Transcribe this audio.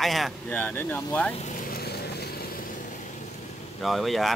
Ha. Dạ, để nôm quái. Rồi bây giờ.